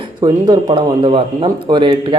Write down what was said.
so இந்த ஒரு படம் வந்து பார்த்தீங்கன்னா ஒரு